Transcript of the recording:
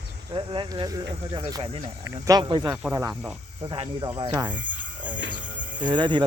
แล้วเขาจะไปแขวนที่ไหนอันนั้น ก็ไปจากโพธารามต่อ สถานีต่อไป ใช่ โอ้ จะได้ทีละ